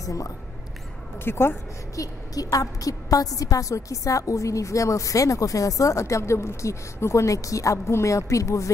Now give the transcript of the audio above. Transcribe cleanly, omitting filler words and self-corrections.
Ki kwa? Ki patisipasyon, ki sa ou vini vrèman fè nan konferans lan, an tèm de moun ki nou konnen ki ap goumen anpil pou.